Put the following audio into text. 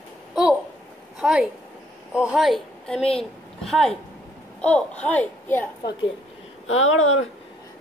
Oh, hi. Oh, hi. I mean, hi. Oh, hi. Yeah, fuck it. Whatever.